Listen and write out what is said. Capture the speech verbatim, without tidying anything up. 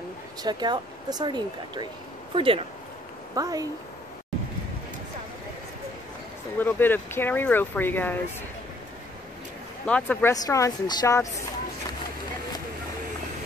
Check out the Sardine Factory for dinner. Bye! It's a little bit of Cannery Row for you guys. Lots of restaurants and shops.